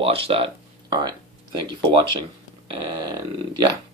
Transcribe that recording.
Watch that. Alright, thank you for watching, and yeah.